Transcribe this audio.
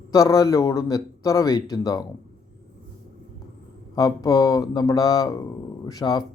എത്ര ലോഡും എത്ര വെയിറ്റും താങ്ങും. അപ്പോൾ നമ്മുടെ ഷാഫ്റ്റ്.